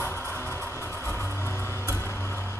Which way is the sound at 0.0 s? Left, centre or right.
Left.